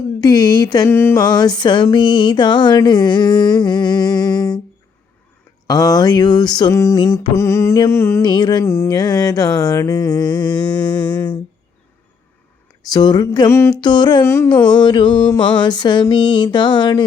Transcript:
തൻ മാസമീതാണ്, ആയുസ്സൊന്നിൻ പുണ്യം നിറഞ്ഞതാണ്. സ്വർഗം തുറന്നോരു മാസമീതാണ്.